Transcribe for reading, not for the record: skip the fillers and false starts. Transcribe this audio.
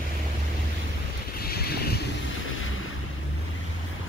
(no speech)